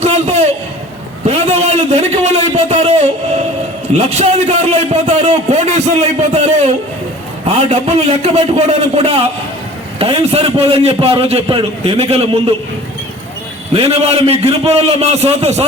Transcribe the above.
పేదవాళ్ళు ధనిక వాళ్ళు అయిపోతారు, లక్షాధికారులు అయిపోతారు, కోటీశ్వరులు అయిపోతారు. ఆ డబ్బులు లెక్క పెట్టుకోవడానికి కూడా టైం సరిపోదని చెప్పి ఆ రోజు చెప్పాడు ఎన్నికల ముందు. నేను వాళ్ళు మీ గిరిపురంలో మా.